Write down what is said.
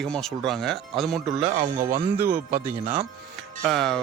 அதிகமாக சொல்கிறாங்க. அது மட்டும் இல்லை, அவங்க வந்து பார்த்திங்கன்னா.